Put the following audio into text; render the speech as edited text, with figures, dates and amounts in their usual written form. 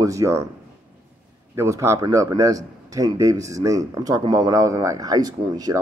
Was young, that was popping up, and that's Tank Davis's name. I'm talking about when I was in like high school and shit. I